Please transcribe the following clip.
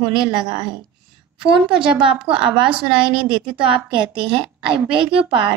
होने लगा है। फ़ोन पर जब आपको आवाज़ सुनाई नहीं देती तो आप कहते हैं I beg your pardon.